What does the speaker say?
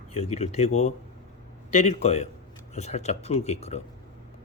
여기를 대고 때릴 거예요. 그래서 살짝 풀게끔.